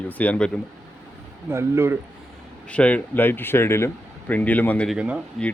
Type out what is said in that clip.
Use ചെയ്യാൻ പറ്റുന്ന നല്ലൊരു ലൈറ്റ് ഷെയ്ഡിലും പ്രിൻറ്റിലും വന്നിരിക്കുന്ന ഈ.